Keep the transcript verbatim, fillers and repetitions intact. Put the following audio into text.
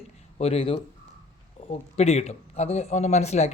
ഒരു ഇത് പിടികിട്ടും. അത് ഒന്ന് മനസ്സിലാക്കി.